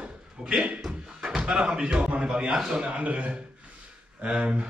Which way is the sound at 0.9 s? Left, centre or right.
Right.